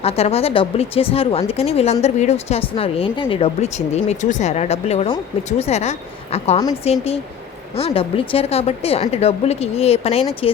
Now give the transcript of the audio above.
ఆ తర్వాత డబ్బులు ఇచ్చేశారు, అందుకని వీళ్ళందరూ వీడియోస్ చేస్తున్నారు. ఏంటండి డబ్బులు ఇచ్చింది? మీరు చూసారా డబ్బులు ఇవ్వడం? మీరు చూసారా ఆ కామెంట్స్ ఏంటి? డబ్బులు ఇచ్చారు కాబట్టి, అంటే డబ్బులకి ఏ పనైనా.